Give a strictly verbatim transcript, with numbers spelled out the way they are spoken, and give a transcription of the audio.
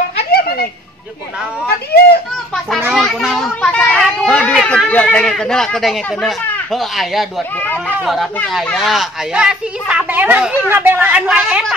Ka dieu maneh. Dia kunaon? Ka dieu. Kunaon, kunaon? Heuh, duit ya dengekeun heula, kedengekeun heula. Heuh, aya dua dua ratus aya, aya. Si Isabella sih ngabelaan wae eta.